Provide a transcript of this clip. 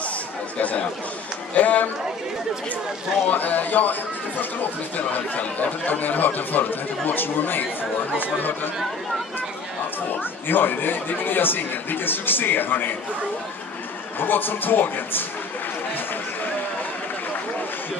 Ska jag säga. Ja, den första låten vi spelar här ikväll, jag vet inte om ni hade hört den förut, den heter What You Were Made For. Någon som hade hört den? Ja, två. Ni hör ju, det är min nya singel. Vilken succé, hörni. Det har gått som tåget.